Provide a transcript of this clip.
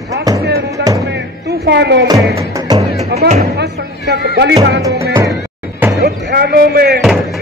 हास्य रुदन में, तूफानों में, अमर असंख्यक बलिदानों में, उद्यानों में।